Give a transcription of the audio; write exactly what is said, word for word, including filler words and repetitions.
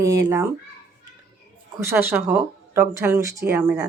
নিয়ে এলাম খোসাসহ টক ঝাল মিষ্টি আমের।